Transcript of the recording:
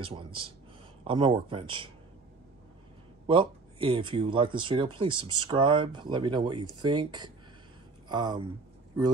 Ones on my workbench. Well, if you like this video, please subscribe. Let me know what you think. Really.